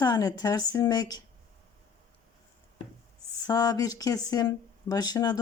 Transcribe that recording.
Tane ters ilmek, sağ bir kesim, başına.